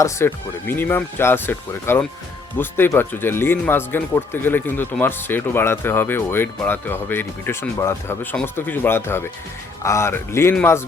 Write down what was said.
Set করে, minimum 4 set করে। কারণ বুঝতেই পারছো যে লিন মাস গেন করতে গেলে কিন্তু তোমার সেটও বাড়াতে হবে, ওয়েট বাড়াতে হবে, রিপিটেশন বাড়াতে হবে, সমস্ত কিছু বাড়াতে হবে। আর লিন মাস